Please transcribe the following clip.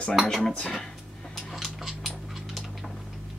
SI measurements.